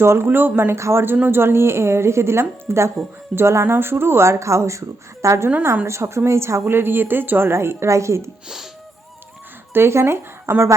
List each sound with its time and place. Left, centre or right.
0.0 s speech: right
0.3 s a woman's voice: right
0.8 s a woman's voice: right
9.7 s speech: right